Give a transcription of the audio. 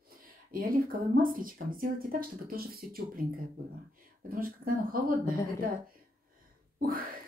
И оливковым масличком сделайте так, чтобы тоже все тепленькое было. Потому что когда оно холодное, это... Ух,